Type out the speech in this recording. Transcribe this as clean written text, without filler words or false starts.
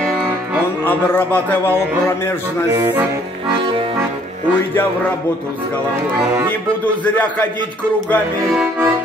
Он обрабатывал промежность, уйдя в работу с головой. Не буду зря ходить кругами.